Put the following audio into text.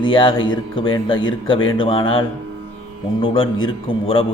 அமைதியாக இருக்க வேண்டுமானால் உன்னுடன் இருக்கும் உறவு.